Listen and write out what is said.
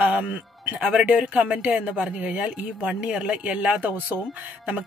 അവരുടെ ഒരു കമൻറ്റ് എന്ന് പറഞ്ഞു കഴിഞ്ഞാൽ ഈ 1 ഇയറിൽ എല്ലാ ദിവസവും നമുക്ക്